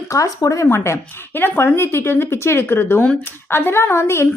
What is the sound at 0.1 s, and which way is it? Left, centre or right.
Speech, left.